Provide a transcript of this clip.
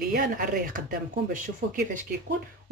ليا نعريه قدامكم باش تشوفوه كيفاش كيكون.